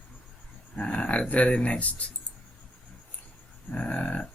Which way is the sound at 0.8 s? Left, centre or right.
Left.